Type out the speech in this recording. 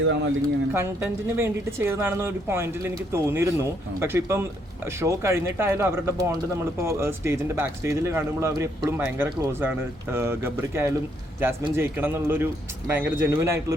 ചെയ്താണോ അല്ലെങ്കിൽ അങ്ങനെ? കണ്ടന്റിന് വേണ്ടിയിട്ട് ചെയ്തതാണെന്ന് ഒരു പോയിന്റിൽ എനിക്ക് തോന്നിയിരുന്നു. പക്ഷെ ഇപ്പം ഷോ കഴിഞ്ഞിട്ടായാലും അവരുടെ ബോണ്ട് നമ്മളിപ്പോൾ സ്റ്റേജിന്റെ ബാക്ക് സ്റ്റേജിൽ കാണുമ്പോൾ അവർ എപ്പോഴും ഭയങ്കര ക്ലോസ് ആണ്. ഗബ്രിക്കായാലും ജാസ്മിൻ ജയിക്കണം എന്നുള്ളൊരു ഭയങ്കര ജെനുവിൻ ആയിട്ടുള്ള.